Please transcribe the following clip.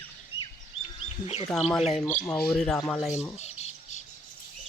రామాలయము, మా ఊరి రామాలయము.